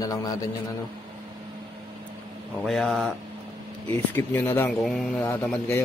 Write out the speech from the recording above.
Na lang natin yan ano. O kaya i-skip nyo na lang kung natatamad kayo.